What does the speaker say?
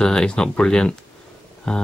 He's not brilliant.